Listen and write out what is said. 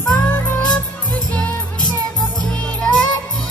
मानव तुझे।